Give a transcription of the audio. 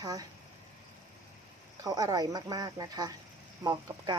เขาอร่อยมากๆนะคะ เหมาะกับการ